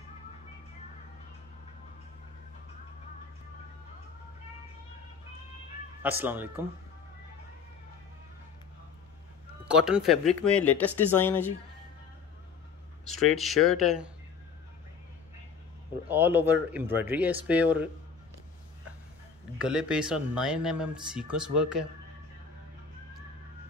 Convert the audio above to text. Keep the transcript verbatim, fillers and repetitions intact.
अस्सलाम वालेकुम। Cotton fabric में लेटेस्ट डिज़ाइन है जी, स्ट्रेट शर्ट है और all over embroidery है इस पे और गले पे इसका nine M M sequence work है।